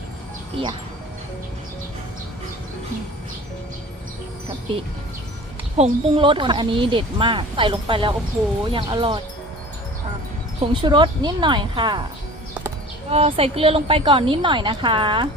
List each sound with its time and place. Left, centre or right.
0.6 s speech: right
5.7 s speech: right
10.6 s speech: centre
13.1 s speech: right